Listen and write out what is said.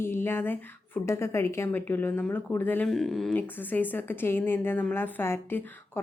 ഇല്ലാതെ ഫുഡൊക്കെ കഴിക്കാൻ പറ്റുമല്ലോ. നമ്മൾ കൂടുതലും എക്സസൈസൊക്കെ ചെയ്യുന്നത് എന്താ, നമ്മൾ ആ ഫാറ്റ്.